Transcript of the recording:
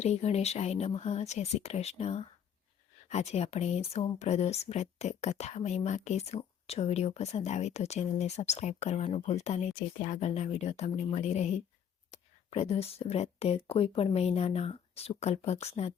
શ્રી ગણેશાય નમઃ. જય શ્રી કૃષ્ણ. આજે આપણે સોમ પ્રદોષ વ્રત કથા મહિમા કહીશું. જો વિડીયો પસંદ આવે તો ચેનલને સબસ્ક્રાઈબ કરવાનું ભૂલતા નહીં, જેથી આગળના વિડીયો તમને મળી રહે. પ્રદોષ વ્રત કોઈ પણ મહિનાના શુક્લ પક્ષના